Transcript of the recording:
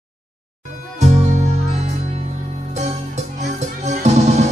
(no speech)